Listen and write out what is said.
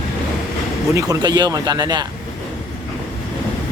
วันนี้คนก็เยอะเหมือนกันนะเนี่ย